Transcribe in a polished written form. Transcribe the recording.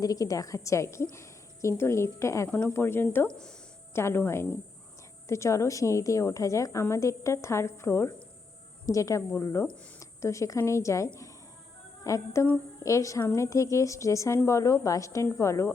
তোমাদেরকে দেখাচ্ছে আর কি, কিন্তু লিফটটা এখনও পর্যন্ত চালু হয়নি। তো চলো সিঁড়ি দিয়ে ওঠা যাক। আমাদেরটা থার্ড ফ্লোর যেটা বললো, তো সেখানেই যাই। একদম এর সামনে থেকে স্টেশন বলো, বাস স্ট্যান্ড বলো।